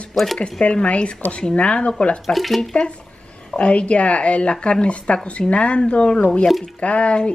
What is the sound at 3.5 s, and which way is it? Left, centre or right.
Speech, left.